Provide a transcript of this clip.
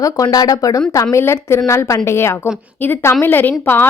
கொண்டாடப்படும் தமிழர் திருநாள் பண்டிகையாகும். இது தமிழரின்.